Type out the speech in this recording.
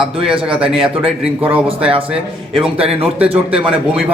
বাধ্য হয়ে গেছে, তাই নিয়ে এতটাই ড্রিঙ্ক করা অবস্থায় আছে এবং তাই নিয়ে নড়তে চড়তে মানে বমি।